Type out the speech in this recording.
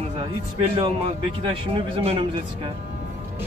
Hiç belli olmaz. Belki de şimdi bizim önümüze çıkar.